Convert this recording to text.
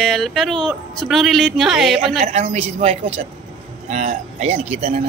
Pero sobrang relate nga eh. Pag Anong message mo kay Coach? At ayan, kita na.